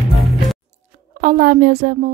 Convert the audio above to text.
Olá, meus amores.